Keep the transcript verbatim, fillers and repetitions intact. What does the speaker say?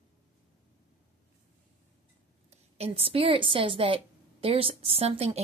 And Spirit says that there's something